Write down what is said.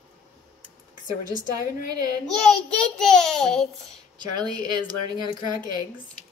So we're just diving right in. Yeah, I did it! Charlie is learning how to crack eggs.